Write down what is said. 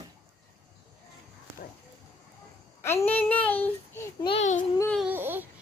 नहीं नहीं नहीं।